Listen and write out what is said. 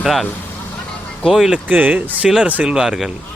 என்றால் கோயிலுக்கு சிலர் செல்வார்கள்.